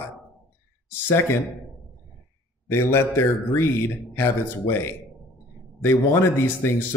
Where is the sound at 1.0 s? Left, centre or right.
Left.